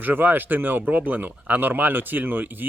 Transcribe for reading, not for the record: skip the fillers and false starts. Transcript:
Вживаєш ти не оброблену, а нормальну цільну.